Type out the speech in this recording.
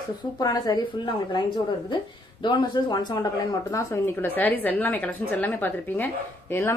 So சூப்பரான சாரீ, ஃபுல்லாக உங்களுக்கு லைன்ஸோட இருக்குது. Don't miss, 1799 மட்டும் தான். ஸோ இன்னைக்குள்ள சாரீஸ் எல்லாமே, கலெக்ஷன்ஸ் எல்லாமே பார்த்துருப்பீங்க. எல்லாமே.